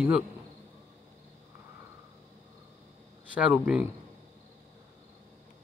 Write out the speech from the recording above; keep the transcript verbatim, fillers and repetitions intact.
Look. Shadow being.